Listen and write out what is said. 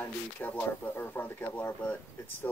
The Kevlar, or in front of the Kevlar, but it's still.